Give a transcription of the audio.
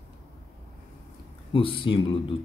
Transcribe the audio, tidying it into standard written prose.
O símbolo do